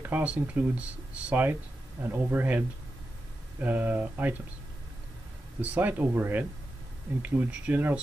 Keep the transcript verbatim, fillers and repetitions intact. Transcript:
Cost includes site and overhead uh, items. The site overhead includes general.